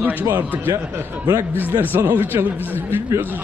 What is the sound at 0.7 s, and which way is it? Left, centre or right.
Speech, right.